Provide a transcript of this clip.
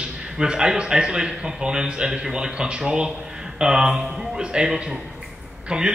With isolated components, and if you want to control who is able to communicate.